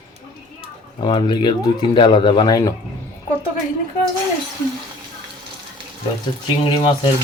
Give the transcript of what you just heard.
আমার লিগে দুই তিনটা আলাদা বানাইনো। কত কাহিনী করা। এটা হচ্ছে চিংড়ি মাছের।